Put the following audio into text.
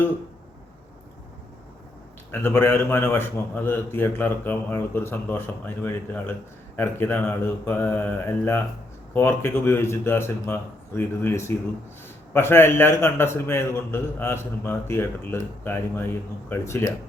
എന്താ പറയുക, ഒരു മനോവിഷമം, അത് തിയേറ്ററിൽ ഇറക്കാം, ആൾക്കൊരു സന്തോഷം, അതിന് വേണ്ടിയിട്ട് ആൾ ഇറക്കിയതാണ്. ആൾ എല്ലാ 4K ഉപയോഗിച്ചിട്ട് ആ സിനിമ റിലീസ് ചെയ്തു. പക്ഷേ എല്ലാവരും കണ്ട സിനിമ ആയതുകൊണ്ട് ആ സിനിമ തിയേറ്ററിൽ കാര്യമായി ഒന്നും കളിച്ചില്ല.